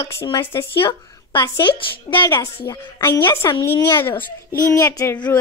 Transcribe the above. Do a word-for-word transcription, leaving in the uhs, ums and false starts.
Pròxima estació, Passeig de Gràcia. Enllaç amb línia dos, línia tres.